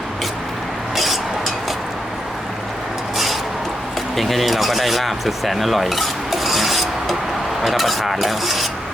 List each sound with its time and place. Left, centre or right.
0.9 s a sound: centre
4.2 s speech: centre
7.6 s filing: centre